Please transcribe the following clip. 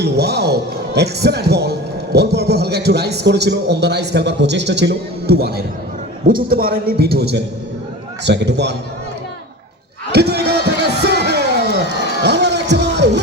Wow, excellent বল। বল পর পর হালকা একটু রাইজ করেছিল, on the rise খেলবার প্রচেষ্টা ছিল 2-1-এর, বুঝে উঠতে পারেননি, বিট হয়েছেন। স্ট্রাইকে 2-1। কিন্তু এখান থেকে সোহেল আবার একবার।